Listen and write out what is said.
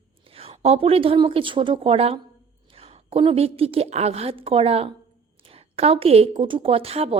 অপরের ধর্মকে ছোট করা, কোনো ব্যক্তিকে আঘাত করা, কাউকে কটু কথা বলা।